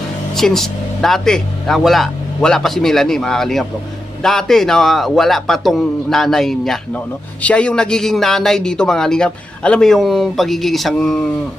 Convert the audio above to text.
Since dati, wala pa si Melanie, mga kalingap, no? Dati na wala pa tong nanay niya, no? Siya yung nagiging nanay dito, mga kalingap. Alam mo yung pagiging isang